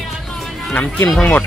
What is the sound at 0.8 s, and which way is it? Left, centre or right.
Speech, left.